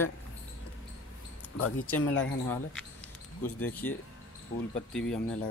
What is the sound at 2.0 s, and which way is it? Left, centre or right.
Speech, left.